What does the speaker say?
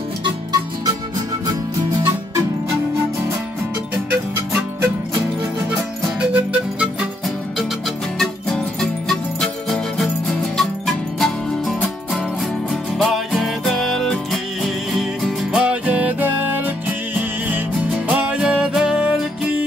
Valle del Qui, Valle del Qui, Valle del Qui.